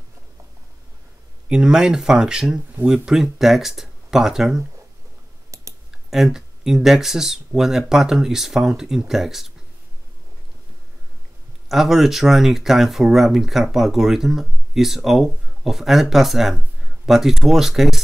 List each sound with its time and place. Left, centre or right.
1.5 s speech: centre
5.5 s clicking: right
6.0 s speech: centre
11.7 s speech: centre